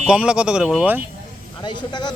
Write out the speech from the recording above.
কমলা কত করে বড় ভাই? 250 টাকা।